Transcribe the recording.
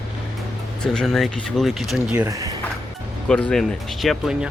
Це вже на якісь великі джондіри. Корзини щеплення.